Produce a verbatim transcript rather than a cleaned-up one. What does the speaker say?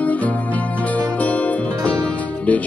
Did